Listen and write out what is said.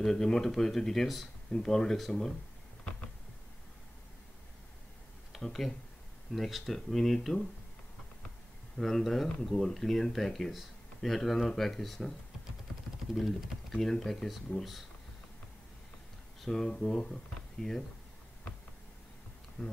The remote repository details in pom.xml. Okay, next we need to run the goal clean and package. We have to run our package now. Build clean and package goals. So go here.